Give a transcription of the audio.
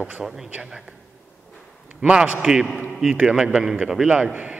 Sokszor nincsenek. Másképp ítél meg bennünket a világ.